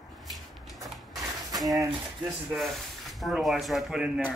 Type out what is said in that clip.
And this is the fertilizer I put in there.